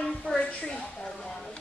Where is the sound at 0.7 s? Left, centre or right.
Centre.